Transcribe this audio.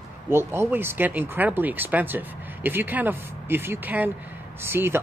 will always get incredibly expensive. If you can see the